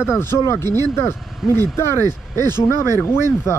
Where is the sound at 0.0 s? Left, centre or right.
Left.